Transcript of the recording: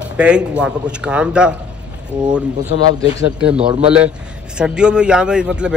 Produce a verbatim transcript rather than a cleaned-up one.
Bank, वहाँ पे कुछ काम था। और मौसम आप देख सकते हैं नॉर्मल है। सर्दियों में यहाँ पे मतलब।